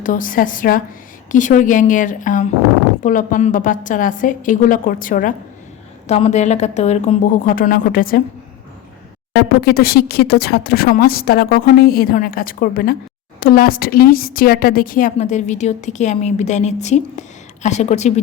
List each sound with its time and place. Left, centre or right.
0.0 s a woman's voice: left
9.3 s a woman's voice: left